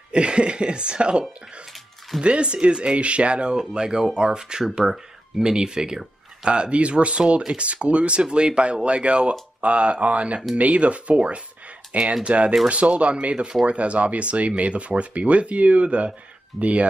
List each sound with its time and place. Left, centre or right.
0.1 s speech: right
1.7 s dog: centre
2.2 s speech: right